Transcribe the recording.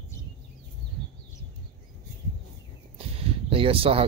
Now you guys saw how